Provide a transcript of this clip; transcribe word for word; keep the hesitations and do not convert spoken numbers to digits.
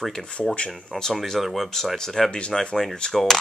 Freaking fortune on some of these other websites that have these knife lanyard skulls.